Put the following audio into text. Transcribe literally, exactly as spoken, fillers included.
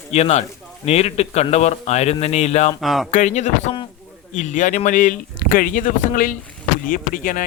എന്നാൽ നേരിട്ട് കണ്ടവർ ആരും തന്നെയില്ല. കഴിഞ്ഞ ദിവസം ഇല്യാനിമലയിൽ കഴിഞ്ഞ ദിവസങ്ങളിൽ പുലിയെ പിടിക്കാനായി.